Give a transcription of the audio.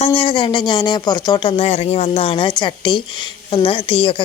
അങ്ങനെ വേണ്ട ഞാൻ പുറത്തോട്ടൊന്ന് ഇറങ്ങി വന്നതാണ്. ചട്ടി ഒന്ന് തീയൊക്കെ.